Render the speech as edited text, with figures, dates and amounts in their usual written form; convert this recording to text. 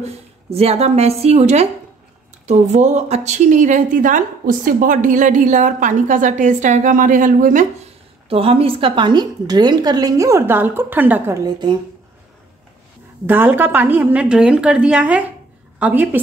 ज़्यादा मैसी हो जाए तो वो अच्छी नहीं रहती दाल, उससे बहुत ढीला ढीला और पानी का सा टेस्ट आएगा हमारे हलवे में। तो हम इसका पानी ड्रेन कर लेंगे और दाल को ठंडा कर लेते हैं। दाल का पानी हमने ड्रेन कर दिया है। अब ये।